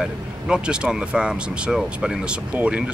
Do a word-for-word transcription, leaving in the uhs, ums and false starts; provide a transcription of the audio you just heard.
Not just on the farms themselves, but in the support industry.